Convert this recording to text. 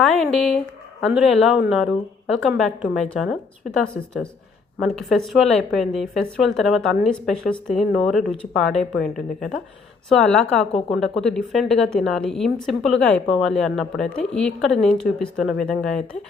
Hi అండి, అందరూ ఎలా ఉన్నారు? Welcome back to my channel Switha sisters. మనకి ఫెస్టివల్ అయిపోయింది. ఫెస్టివల్ తర్వాత అన్ని స్పెషల్స్ తిని నోరు రుచి పాడైపోయి ఉంటుంది కదా. సో అలా కాకోకుండా కొద్దిగా డిఫరెంట్గా తినాలి, ఏం సింపుల్గా అయిపోవాలి అన్నప్పుడైతే ఇక్కడ నేను చూపిస్తున్న విధంగా అయితే